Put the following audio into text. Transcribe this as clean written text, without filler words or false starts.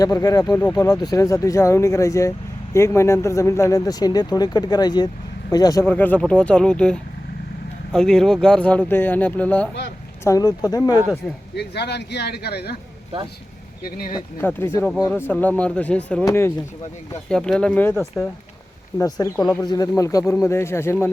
अशा प्रकारे आपण रोपाला दुसऱ्या सातवीची आळवणी करायची आहे. एक महिन्यानंतर जमीन लागल्यानंतर शेंडे थोडे कट करायचे आहेत. म्हणजे अशा प्रकारचा फुटवा चालू होतो आहे. अगदी हिरवंगार झाड होते आणि आपल्याला चांगलं उत्पादन मिळत असते. एक झाड आणखी ॲड करायचं एक नाही. खात्रीशीर रोपावर सल्ला, मार्गदर्शन, सर्व नियोजन हे आपल्याला मिळत असतं. नर्सरी कोल्हापूर जिल्ह्यात मलकापूरमध्ये शासन मान्य.